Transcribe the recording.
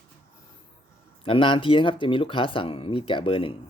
นานๆทีนะครับจะมีลูกค้าสั่งมีดแกะเบอร์1